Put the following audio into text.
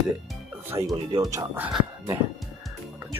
で、最後にレオちゃん、ね、また。